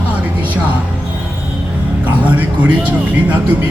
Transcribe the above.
দিশা। কাহারে করেছ ঘৃণা তুমি?